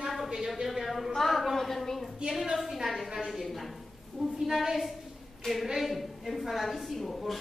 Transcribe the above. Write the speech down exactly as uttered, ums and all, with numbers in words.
Porque yo quiero que hagamos los Ah, ¿cómo termina? Tiene dos finales la leyenda. Un final es que el rey, enfadadísimo por